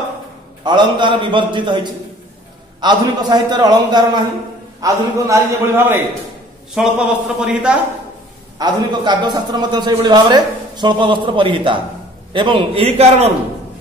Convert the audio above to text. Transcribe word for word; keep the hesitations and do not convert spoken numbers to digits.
ଅଳଙ୍କାର ବିବର୍ଜିତ ହେଇଛି। ଆଧୁନିକ ସାହିତ୍ୟରେ ଅଳଙ୍କାର ନାହିଁ। ଆଧୁନିକ ନାରୀ ଯେଭଳି ଭାବରେ ସ୍ୱଳ୍ପ ବସ୍ତ୍ର ପରିହିତା, ଆଧୁନିକ କାବ୍ୟଶାସ୍ତ୍ର ମଧ୍ୟ ସେଇଭଳି ଭାବରେ ସ୍ୱଳ୍ପ ବସ୍ତ୍ର ପରିହିତା। ଏବଂ ଏହି କାରଣରୁ।